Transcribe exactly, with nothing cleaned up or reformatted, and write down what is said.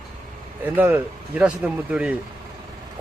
옛날 일하시는 분들이.